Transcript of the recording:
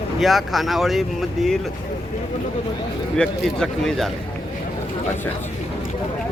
या खानावळीमधील व्यक्ती जखमी झाले. अच्छा.